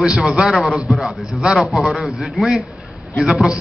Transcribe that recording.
Залишив Азарова розбиратися. Азаров поговорив з людьми і запросив.